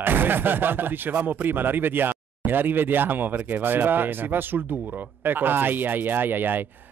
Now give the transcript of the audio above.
Questo è quanto dicevamo prima, la rivediamo. E la rivediamo perché vale la pena. Si va sul duro. Eccola qui. Ai ai ai ai ai.